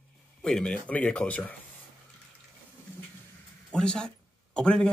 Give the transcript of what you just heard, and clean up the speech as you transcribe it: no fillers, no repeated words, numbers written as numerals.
Wait a minute, let me get closer. What is that? Open it again.